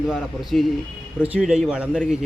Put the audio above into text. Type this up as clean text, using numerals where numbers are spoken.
ద్వారా ప్రొసీడ్ అయ్యి వాళ్ళందరికీ.